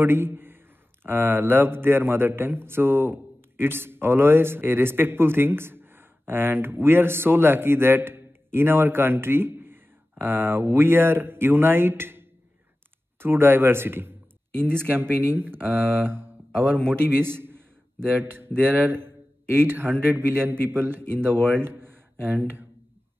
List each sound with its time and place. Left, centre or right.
0.0 s a man's voice: right